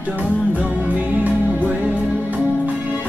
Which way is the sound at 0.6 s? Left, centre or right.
Right.